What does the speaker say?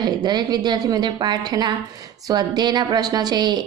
દરેક વિદ્યાર્થી મિત્રો, પાઠના સ્વાધ્યાયના પ્રશ્ન છે.